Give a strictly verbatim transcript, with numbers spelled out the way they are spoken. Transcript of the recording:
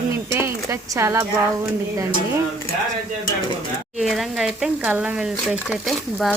తింటే ఇంకా చాలా బాగుండిద్దండి. ఈ విధంగా అయితే ఇంకా అల్లం వెల్లుల్లి పేస్ట్ అయితే బాగా.